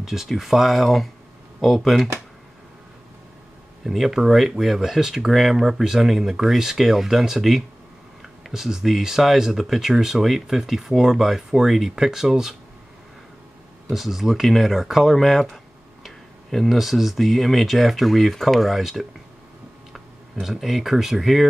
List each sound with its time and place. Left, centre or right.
0.0 s speech: centre
3.8 s speech: centre
13.8 s speech: centre